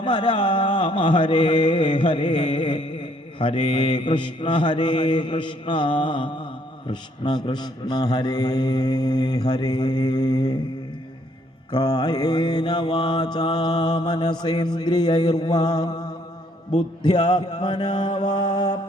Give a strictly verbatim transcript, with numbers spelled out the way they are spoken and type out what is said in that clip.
രാമ ഹരേ ഹരേ, ഹരേ കൃഷ്ണ ഹരേ കൃഷ്ണ കൃഷ്ണ കൃഷ്ണ ഹരേ ഹരേ. കായേന വാചാ മനസേന്ദ്രിയൈർവാ ബുദ്ധ്യാത്മനാ വാ.